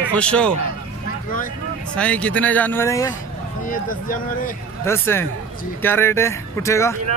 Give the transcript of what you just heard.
खुश हो? सही। कितने जानवर हैं ये? ये 10 जानवर है। 10 हैं। क्या रेट है पुट्ठे का?